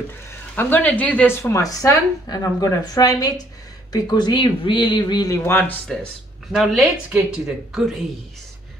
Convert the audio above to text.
I'm going to do this for my son and I'm going to frame it because he really, really wants this. Now let's get to the goodies.